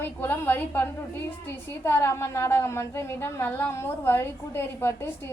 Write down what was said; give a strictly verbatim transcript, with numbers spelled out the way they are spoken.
குளம் வழி பண்ருட்டி ஸ்ரீ சீதாராமன் நாடக மன்றம். இடம் நல்லாமூர் வழி கூட்டேரிப்பட்டு ஸ்ரீ.